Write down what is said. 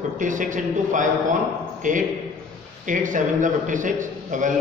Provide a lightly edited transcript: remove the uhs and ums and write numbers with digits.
56 into 5 upon 8, 8 7 the 56, the value.